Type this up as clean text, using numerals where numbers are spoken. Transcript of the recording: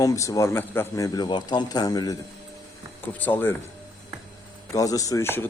Kombisi var, mətbəx mebeli var, tam təmirlidir. Kupçalı ev. Qazı, su, işığı.